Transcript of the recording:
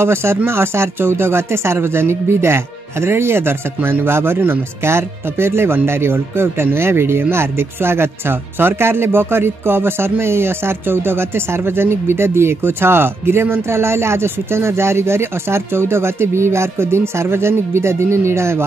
अवसरमा असार 14 गते सार्वजनिक बिदा। आदरणीय दर्शक महानुभावहरू नमस्कार। तपाईहरुलाई भण्डारी होलको एउटा नयाँ भिडियोमा हार्दिक स्वागत छ। सरकारले बकर ईदको अवसरमा यही असार 14 गते सार्वजनिक बिदा दिएको छ। गृह मन्त्रालयले आज सूचना जारी गरी असार 14 गते बिहिबारको दिन सार्वजनिक बिदा दिने निर्णय।